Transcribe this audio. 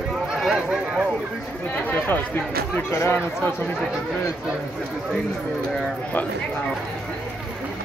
Așa, știi coreană, îți faci o mică petrecere.